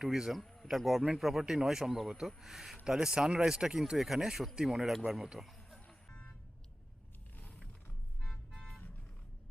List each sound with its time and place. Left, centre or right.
0.0 s speech: centre
0.3 s speech: centre
2.8 s speech: centre
5.5 s music: centre
6.1 s car alarm: left